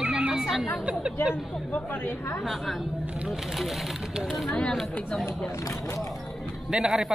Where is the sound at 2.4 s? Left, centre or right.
Centre.